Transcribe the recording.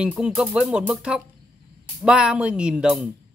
Mình cung cấp với một mức thóc 30.000 đồng.